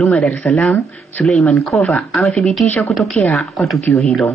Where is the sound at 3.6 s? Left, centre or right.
Centre.